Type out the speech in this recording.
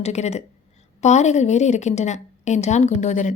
தோன்றுகிறது. பாறைகள் வேறு இருக்கின்றன என்றான் குண்டோதரன்.